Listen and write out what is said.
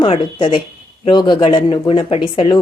ಮಾಡುತ್ತದೆ. ರೋಗಗಳನ್ನು ಗುಣಪಡಿಸಲು.